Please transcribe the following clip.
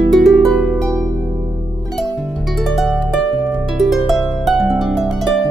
(no speech)